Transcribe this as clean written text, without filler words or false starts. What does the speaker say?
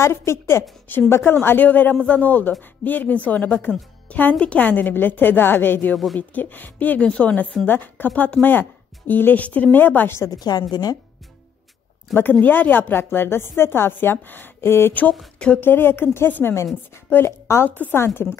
Tarif bitti. Şimdi bakalım aloe veramıza ne oldu? Bir gün sonra bakın kendi kendini bile tedavi ediyor bu bitki. Bir gün sonrasında kapatmaya, iyileştirmeye başladı kendini. Bakın diğer yaprakları da size tavsiyem çok köklere yakın kesmemeniz. Böyle 6 santim.